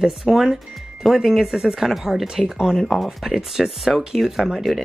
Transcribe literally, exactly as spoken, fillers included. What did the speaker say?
This one. The only thing is this is kind of hard to take on and off, but it's just so cute, so I might do it.